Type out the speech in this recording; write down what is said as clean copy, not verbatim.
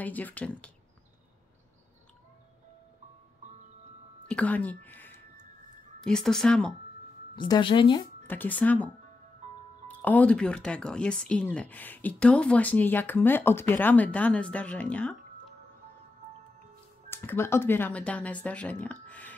Dziewczynki. I kochani, jest to samo. Zdarzenie takie samo. Odbiór tego jest inny. I to właśnie jak my odbieramy dane zdarzenia,